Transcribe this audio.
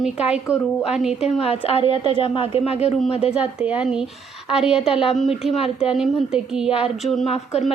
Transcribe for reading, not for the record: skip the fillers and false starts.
मी काय करू? आणि तेव्हाच आर्या त्याच्या मागे मागे रूममध्ये जाते आणि आर्या त्याला मिठी मारते आणि म्हणते की अर्जुन, माफ कर.